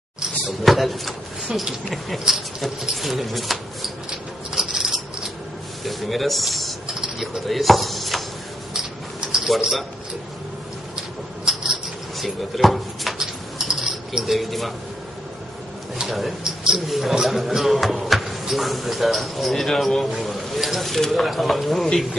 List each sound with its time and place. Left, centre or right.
0.5 s speech: centre
4.6 s a sound: centre
5.9 s speech: centre
9.3 s speech: centre
11.4 s a sound: centre
13.2 s dishes: centre
16.0 s speech: centre